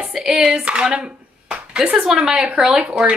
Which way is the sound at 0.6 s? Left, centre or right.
Right.